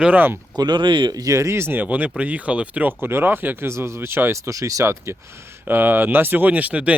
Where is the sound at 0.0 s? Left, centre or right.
Right.